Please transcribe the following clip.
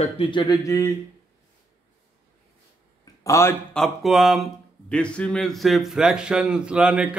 शक्ति चटर्जी। आज आपको हम डेसिमल से फ्रैक्शन लाने।